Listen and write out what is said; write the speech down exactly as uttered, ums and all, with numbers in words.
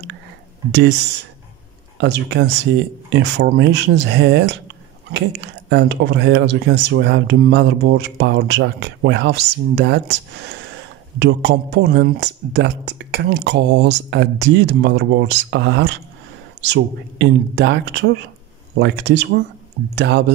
This, as you can see, information is here, okay, and over here, as you can see, we have the motherboard power jack. We have seen that the components that can cause a dead motherboards are so inductor like this one, double.